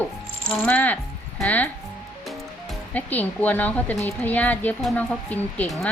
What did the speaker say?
ทองมาศฮะ แม่กิ่งกลัวน้องเขาจะมีพยาธิเยอะเพราะน้องเขากินเก่งมาก